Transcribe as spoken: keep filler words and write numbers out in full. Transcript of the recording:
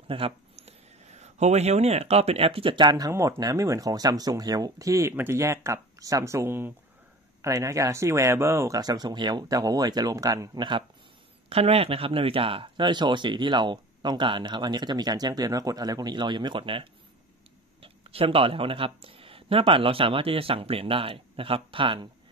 นะครับ Huawei Health เนี่ยก็เป็นแอปที่จัดการทั้งหมดนะ ไม่เหมือนของ Samsung Health ที่มันจะแยกกับ Samsung อะไรนะ Galaxy Wearable กับ Samsung Health แต่ Huawei จะรวมกันนะครับ ขั้นแรกนะครับนาฬิกาก็จะโชว์สีที่เราต้องการนะครับ อันนี้ก็จะมีการแจ้งเตือนว่ากดอะไรพวกนี้เรายังไม่กดนะ เชื่อมต่อแล้วนะครับ หน้าปัดเราสามารถที่จะสั่งเปลี่ยนได้นะครับ ผ่าน